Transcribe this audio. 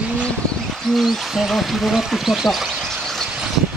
大きく差が広がってしまった。